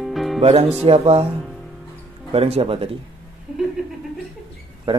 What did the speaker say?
Barang siapa? Barang siapa tadi? Barang.